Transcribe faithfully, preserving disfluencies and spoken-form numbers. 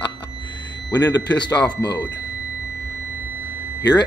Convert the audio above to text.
Went into pissed off mode. Hear it?